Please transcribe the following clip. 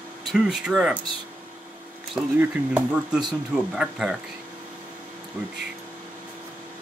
Two straps so that you can convert this into a backpack, which